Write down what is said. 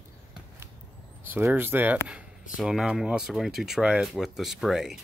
So there's that. So now I'm also going to try it with the spray.